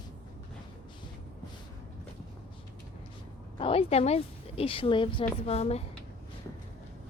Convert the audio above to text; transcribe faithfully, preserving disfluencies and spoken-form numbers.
А ось де ми йшли вже з вами.